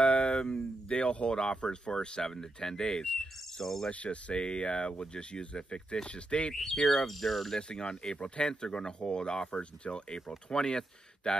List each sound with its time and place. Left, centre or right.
0.0 s a sound: left
1.3 s speech: left
2.2 s speech: centre
3.9 s speech: left
4.4 s speech: left
6.5 s speech: centre
7.5 s speech: left
10.5 s speech: left